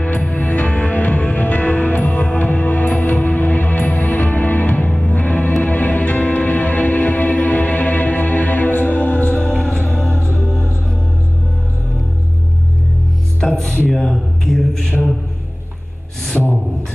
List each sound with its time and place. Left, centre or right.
0.0 s music: left
9.3 s music: centre
13.4 s music: centre
13.7 s a sound: centre
14.0 s mantra: centre
16.3 s a sound: centre